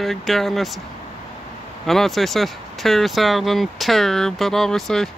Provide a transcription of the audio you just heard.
Again, I know it says 2002, but obviously.